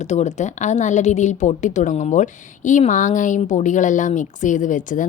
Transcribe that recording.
കൊടുത്ത് അത് നല്ല രീതിയിൽ പൊട്ടി തുടങ്ങുമ്പോൾ ഈ മാങ്ങയും പൊടികളെല്ലാം മിക്സ് ചെയ്ത് വെച്ചത്.